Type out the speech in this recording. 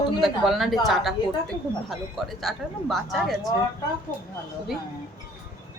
তাকে বলে না যে চাটা করতে খুব ভালো করে, চাটা না বাঁচা গেছে খুব ভালো খুবই। হ্যাঁ।